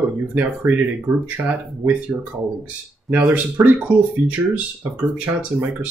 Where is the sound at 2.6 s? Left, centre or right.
Right.